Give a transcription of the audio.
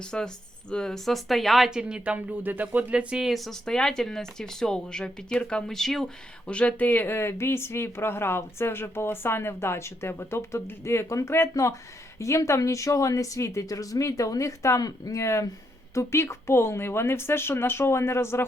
Состоятельні там люди. Так от для цієї состоятельності все вже, п'ятірка мечів, вже ти бій свій програв, це вже полоса невдач у тебе. Тобто конкретно їм там нічого не світить, розумієте, у них там тупик повний, вони все, що на що вони розраховують.